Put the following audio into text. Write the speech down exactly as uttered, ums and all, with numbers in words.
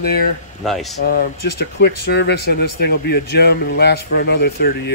There. Nice. Um, just a quick service, and this thing will be a gem and last for another thirty years.